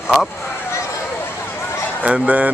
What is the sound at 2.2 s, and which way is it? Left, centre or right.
Speech, right.